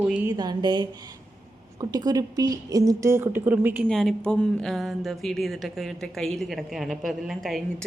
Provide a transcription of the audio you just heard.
പോയി ദാണ്ടേ കുട്ടിക്കുരുപ്പി. എന്നിട്ട് കുട്ടിക്കുറുമ്പിക്ക് ഞാനിപ്പം എന്താ ഫീഡ് ചെയ്തിട്ടൊക്കെ മറ്റേ കയ്യിൽ കിടക്കുകയാണ്. അപ്പോൾ അതെല്ലാം കഴിഞ്ഞിട്ട്.